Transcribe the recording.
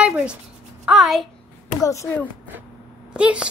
I will go through this.